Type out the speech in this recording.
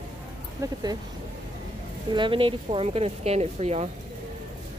Look at this. $11.84. I'm going to scan it for y'all.